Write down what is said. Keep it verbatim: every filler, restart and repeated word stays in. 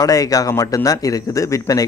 வாடகைக்காக மட்டும்தான் இருக்குது, விற்பனை.